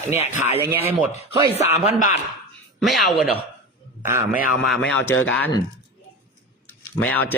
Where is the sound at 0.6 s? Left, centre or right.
Centre.